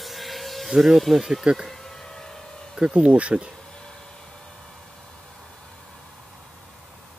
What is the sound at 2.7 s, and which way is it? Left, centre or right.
Speech, right.